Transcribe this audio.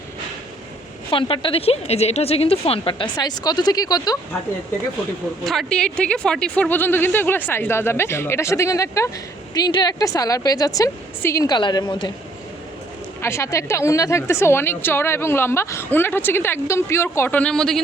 Front পার্টটা দেখি, এই যে এটা হচ্ছে কিন্তু ফ্রন্ট পার্টটা। সাইজ কত থেকে কত? 38 থেকে 44। 38 থেকে 44 পর্যন্ত কিন্তু এগুলো সাইজ দেওয়া যাবে। এটার সাথে কিন্তু একটা প্রিন্টের একটা সালার পেয়ে যাচ্ছেন সিগিন কালারের মধ্যে। আর সাথে একটা উন্না থাকতেছে অনেক চওড়া এবং লম্বা। উন্নাটা হচ্ছে কিন্তু একদম পিওর কটনের মধ্যে।